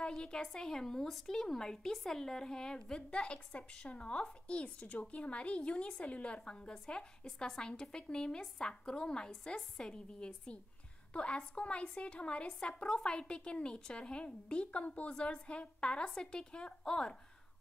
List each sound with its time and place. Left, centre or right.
0.2 s a woman's voice: centre